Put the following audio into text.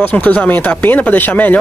Próximo cruzamento a pena para deixar melhor.